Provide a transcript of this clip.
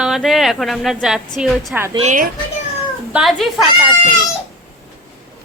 আমাদের এখন আমরা যাচ্ছি ওই ছাদে বাজি ফাটাতে।